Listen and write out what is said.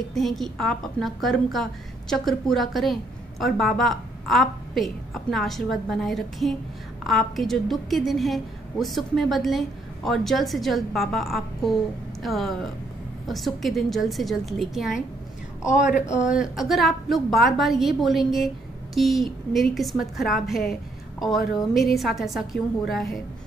देखते हैं कि आप अपना कर्म का चक्र पूरा करें और बाबा आप पे अपना आशीर्वाद बनाए रखें, आपके जो दुख के दिन हैं वो सुख में बदलें और जल्द से जल्द बाबा आपको सुख के दिन जल्द से जल्द लेके आएँ। और अगर आप लोग बार बार ये बोलेंगे कि मेरी किस्मत ख़राब है और मेरे साथ ऐसा क्यों हो रहा है।